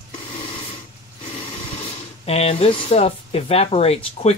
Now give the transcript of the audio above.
And this stuff evaporates quickly.